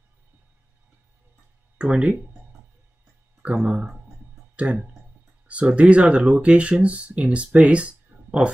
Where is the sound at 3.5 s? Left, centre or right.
Centre.